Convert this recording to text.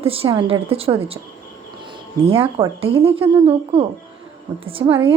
മുത്തശ്ശി അവന്റെ അടുത്ത് ചോദിച്ചു. നീ ആ കൊട്ടയിലേക്കൊന്ന് നോക്കൂ. മുത്തശ്ശി.